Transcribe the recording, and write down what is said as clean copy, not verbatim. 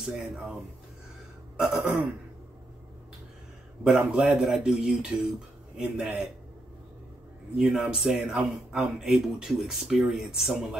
Saying? But I'm glad that I do YouTube in that, you know what I'm saying, I'm able to experience someone like